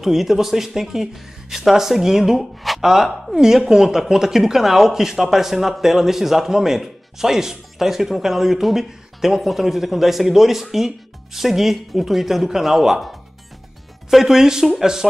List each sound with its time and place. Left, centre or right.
0.0 s speech: centre
14.1 s speech: centre